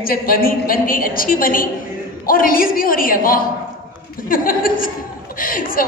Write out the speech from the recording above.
Picture बन गई, अच्छी बनी और रिलीज भी हो रही है, वाह। So.